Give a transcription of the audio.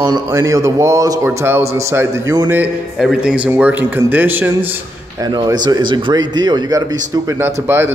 On any of the walls or tiles inside the unit. Everything's in working conditions, and it's a great deal. You got to be stupid not to buy this.